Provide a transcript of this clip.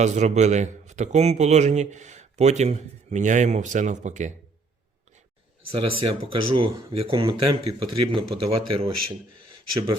Зробили в такому положенні, потім міняємо все навпаки. Зараз я покажу, в якому темпі потрібно подавати розчин, щоб